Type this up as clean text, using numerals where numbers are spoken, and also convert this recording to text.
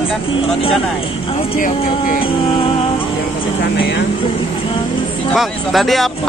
Kan roti canai. Oke. Yang roti canai ya. Bang, tadi